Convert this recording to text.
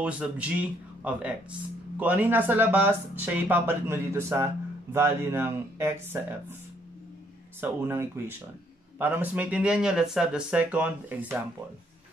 Of g of x. Kung ano yung nasa labas, siya ipapalit mo dito sa value ng x sa f sa unang equation. Para mas maintindihan nyo, let's have the second example.